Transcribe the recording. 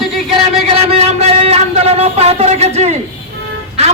গ্রামে গ্রামে আমরা এই আন্দোলন অব্যাহত রেখেছি।